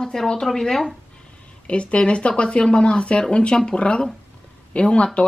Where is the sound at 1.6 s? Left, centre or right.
Left.